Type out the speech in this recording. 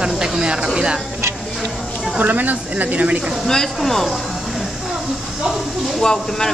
Restaurante de comida rápida, por lo menos en Latinoamérica. No es como, wow, qué maravilla.